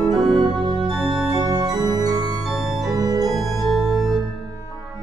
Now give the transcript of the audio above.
(no speech)